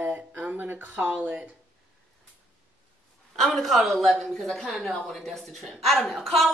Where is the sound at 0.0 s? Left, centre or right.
Right.